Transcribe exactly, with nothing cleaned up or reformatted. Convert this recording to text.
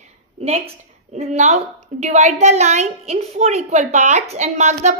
Next, now divide the line in four equal parts and mark the